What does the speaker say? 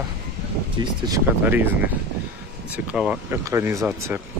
Тістечка та різне. Цікава екранізація.